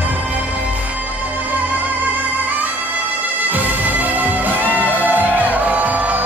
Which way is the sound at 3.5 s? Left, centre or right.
Right.